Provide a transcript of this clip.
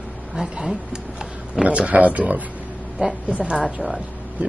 Okay. And that's a hard drive. That is a hard drive. Yep.